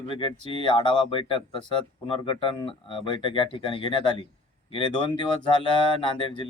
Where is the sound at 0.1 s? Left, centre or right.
Left.